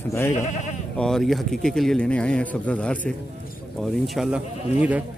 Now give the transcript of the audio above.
आएगा। और ये हकीके के लिए लेने आए हैं सब्ज़ाज़ार से, और इंशाल्लाह उम्मीद है।